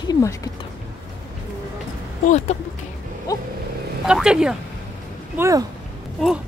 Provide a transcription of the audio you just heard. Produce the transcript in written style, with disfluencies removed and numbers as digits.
튀김 맛있겠다. 우와, 떡볶이. 어? 깜짝이야. 뭐야? 어?